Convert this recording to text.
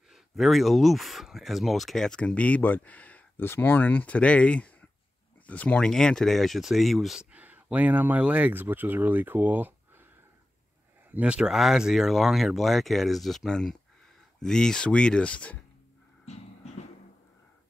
Very aloof, as most cats can be, but this morning and today, I should say, he was laying on my legs, which was really cool. Mr. Ozzy, our long-haired black cat, has just been the sweetest.